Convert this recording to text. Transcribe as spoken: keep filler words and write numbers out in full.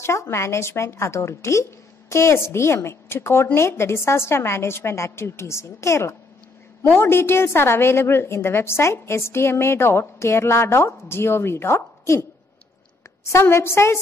Management Authority K S D M A to coordinate the disaster management activities in Kerala. More details are available in the website S D M A dot kerala dot gov dot in. Some websites.